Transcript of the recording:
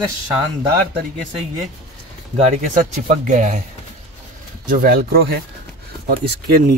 शानदार तरीके से ये गाड़ी के साथ चिपक गया है जो वेलक्रो है, और इसके